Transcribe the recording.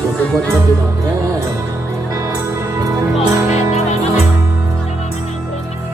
ทุกคนครับพี่น้องเด้อ